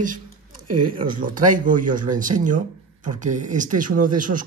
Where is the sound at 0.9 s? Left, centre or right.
Right.